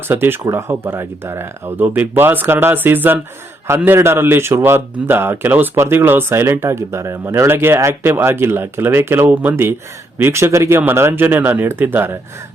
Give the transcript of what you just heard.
ಸತೀಶ್ ಕೂಡ ಒಬ್ಬರಾಗಿದ್ದಾರೆ. ಹೌದು, big boss Kannada season 12ರಲ್ಲಿ ಶುರುವಾದಿಂದ ಕೆಲವು ಸ್ಪರ್ಧಿಗಳು ಸೈಲೆಂಟ್ ಆಗಿದ್ದಾರೆ. ಮನೆಯೊಳಗೆ ಆಕ್ಟಿವ್ ಆಗಿಲ್ಲ. ಕೆಲವೇ ಕೆಲವು ಮಂದಿ ವೀಕ್ಷಕರಿಗೆ ಮನರಂಜನೆಯನ್ನ ನೀಡ್ತಿದ್ದಾರೆ.